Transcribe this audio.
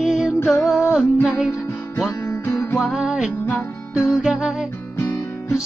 In the night, wondered why not the guy.